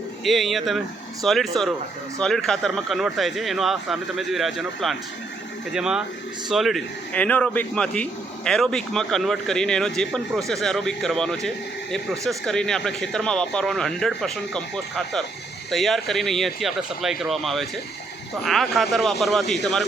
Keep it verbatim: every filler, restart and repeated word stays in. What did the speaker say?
એ અહીંયા તમે સોલિડ સ્વરૂપ, સોલિડ ખાતરમાં કન્વર્ટ થાય છે. એનો આ સામે તમે જોઈ રહ્યા છો એનો પ્લાન્ટ કે જેમાં સોલિડ એનએરોબિકમાંથી એરોબિકમાં કન્વર્ટ કરીને એનો જે પણ પ્રોસેસ એરોબિક કરવાનો છે એ પ્રોસેસ કરીને આપણે ખેતરમાં વાપરવાનું hundred percent compost ખાતર તૈયાર કરીને અહીંયાથી આપણે સપ્લાય કરવામાં આવે છે. તો આ ખાતર વાપરવાથી તમારે.